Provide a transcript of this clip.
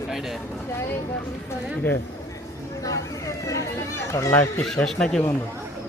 কিরে, তোর লাইফ কি শেষ নাকি বন্ধু?